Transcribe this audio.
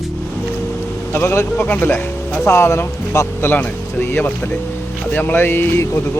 അപ്പോൾ നിങ്ങളിപ്പോൾ കണ്ടില്ലേ, ആ സാധനം ബത്തലാണ്, ചെറിയ ബത്തൽ. അത് നമ്മളെ ഈ കൊതുക്.